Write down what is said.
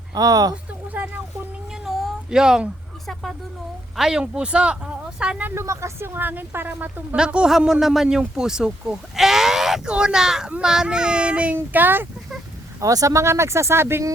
Oh, Gusto ko sanang kunin yun, oh. Yung, Isa pa dun, oh. Ay, yung puso. Oo, sana lumakas yung hangin para matumba. Nakuha mo naman yung puso ko. Eh, kuna manining ka. O, sa mga nagsasabing